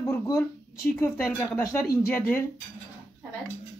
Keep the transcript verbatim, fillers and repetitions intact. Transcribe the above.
Burgul çiğ köftelik arkadaşlar, incedir. Evet.